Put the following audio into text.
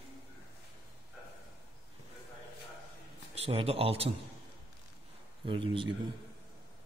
Bu sefer de altın. Gördüğünüz gibi.